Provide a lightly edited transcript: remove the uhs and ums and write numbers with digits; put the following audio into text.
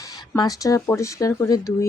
মাছটা পরিষ্কার করে ধুয়ে।